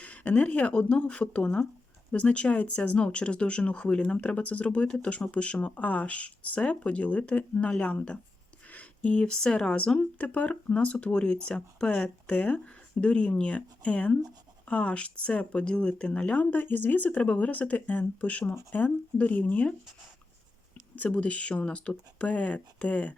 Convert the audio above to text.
Енергія одного фотона визначається знов через довжину хвилі, нам треба це зробити, тож ми пишемо HC поділити на лямбда. І все разом тепер у нас утворюється PT дорівнює N HC поділити на лямбда, і звідси треба виразити N. Пишемо N дорівнює, це буде що у нас тут? PT.